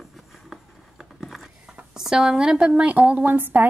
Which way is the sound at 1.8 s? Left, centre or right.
Centre.